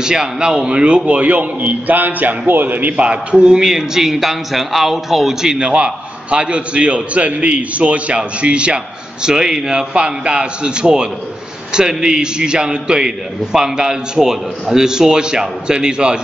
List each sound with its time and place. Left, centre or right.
0.0 s a man's voice: centre; by 2.9 s right
3.0 s a man's voice: right